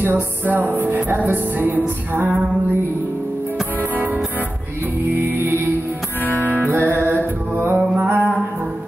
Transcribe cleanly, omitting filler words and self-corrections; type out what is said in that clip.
Yourself at the same time, leave, let go of my hand.